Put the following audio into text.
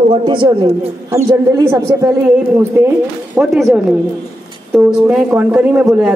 What is your name? हम generally सबसे पहले यही पूछते हैं, what is your name? तो उसमें कोंकणी में बोला।